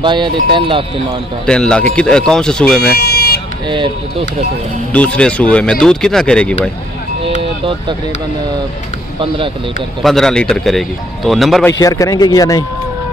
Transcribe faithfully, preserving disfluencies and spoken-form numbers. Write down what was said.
भाई ये तीन लाख डिमांड का। तीन लाख है। कौन से सूए में? ये दूसरे सूए। दूसरे सूए में। दूध कितना करेगी भाई? ये दूध तकरीबन पंद्रह लीटर। पंद्रह लीटर करेगी। तो नंबर भाई शेयर करेंगे या नहीं?